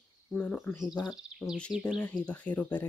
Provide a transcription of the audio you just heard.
Bimano em hîva rojî de ne, hîva xêr û bereket.